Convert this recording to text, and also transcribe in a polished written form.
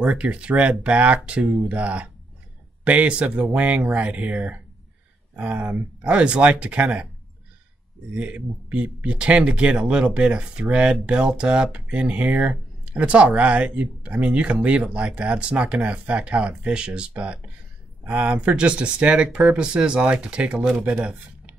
Work your thread back to the base of the wing right here. I always like to kind of, you tend to get a little bit of thread built up in here, and it's all right. I mean, you can leave it like that. It's not going to affect how it fishes, but for just aesthetic purposes, I like to take a little bit of